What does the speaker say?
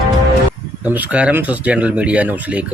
നമസ്കാരം, സസ് general media ന്യൂസിലേക്ക്.